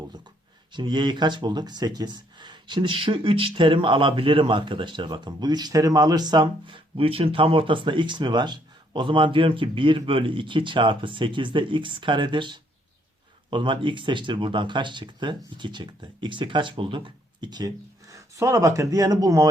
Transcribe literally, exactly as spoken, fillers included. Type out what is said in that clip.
Bulduk. Şimdi y'yi kaç bulduk? sekiz. Şimdi şu üç terimi alabilirim arkadaşlar, bakın. Bu üç terimi alırsam bu üçün tam ortasında x mi var? O zaman diyorum ki bir bölü iki çarpı sekiz de x karedir. O zaman x eşittir buradan kaç çıktı? iki çıktı. X'i kaç bulduk? iki. Sonra bakın diğerini bulmama.